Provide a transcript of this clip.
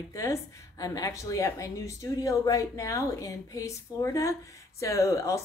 This. I'm actually at my new studio right now in Pace, Florida. So also